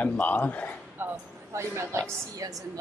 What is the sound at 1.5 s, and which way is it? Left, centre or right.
Speech, right.